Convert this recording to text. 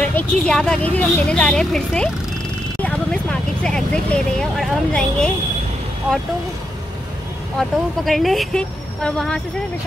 एक चीज़ याद आ गई थी, हम लेने जा रहे हैं फिर से। अब हम इस मार्केट से एग्जिट ले रहे हैं और अब हम जाएंगे ऑटो पकड़ने और वहाँ से सिर्फ।